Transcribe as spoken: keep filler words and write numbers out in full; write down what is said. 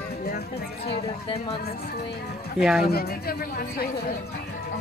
Yeah. That's cute of them on the swing. Yeah, I know.